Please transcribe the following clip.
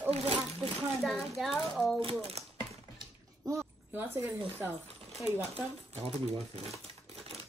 Over after. He wants to get it himself. Hey, you want some? I don't think he wants some.